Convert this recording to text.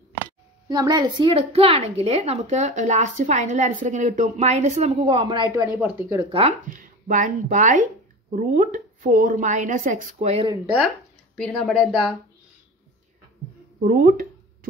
നമ്മൾ LCM എടുക്കുകയാണെങ്കിൽ നമുക്ക് last final answer എങ്ങനെ കിട്ടും? മൈനസ് നമുക്ക് കോമൺ ആയിട്ട് വേണമെങ്കിൽ പുറത്തേക്ക് എടുക്കാം. 1 by root 4 minus x square ഉണ്ട്. പിന്നെ നമ്മുടെ എന്താ, റൂട്ട്.